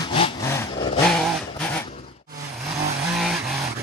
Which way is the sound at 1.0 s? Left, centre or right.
Centre.